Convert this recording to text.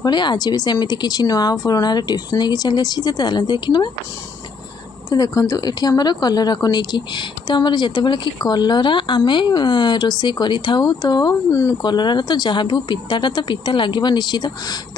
ଭଳି ଆଜି ବି ସେମିତି କିଛି ନୂଆ ଆଉ ପୁରୁଣାର ଟିପ୍ସ ନେଇକି ଚାଲି ଆସିଛି। ତ ଚାଲନ୍ତୁ ଦେଖିନେବା। ତ ଦେଖନ୍ତୁ, ଏଠି ଆମର କଲରାକୁ ନେଇକି, ତ ଆମର ଯେତେବେଳେ କି କଲରା ଆମେ ରୋଷେଇ କରିଥାଉ, ତ କଲରାର ତ ଯାହା ବି ହଉ ପିତାଟା ତ ପିତା ଲାଗିବ ନିଶ୍ଚିତ।